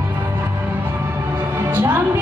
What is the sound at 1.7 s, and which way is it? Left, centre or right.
Music, right.